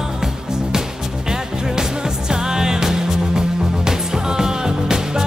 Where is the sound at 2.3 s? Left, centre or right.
Right.